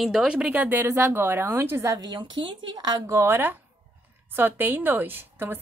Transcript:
Tem dois brigadeiros agora. Antes haviam 15, agora só tem dois. Então, você